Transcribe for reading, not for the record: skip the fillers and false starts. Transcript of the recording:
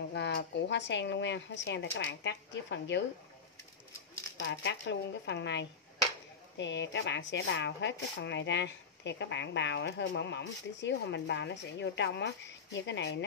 Củ hoa sen luôn nha. Hoa sen thì các bạn cắt cái phần dưới và cắt luôn cái phần này, thì các bạn sẽ bào hết cái phần này ra. Thì các bạn bào nó hơi mỏng mỏng tí xíu, hoặc mình bào nó sẽ vô trong á, như cái này nó.